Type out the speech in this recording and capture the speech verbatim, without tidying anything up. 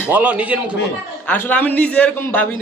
বলো, নিজের মুখে বলো। আসলে আমি নিজে এরকম ভাবি।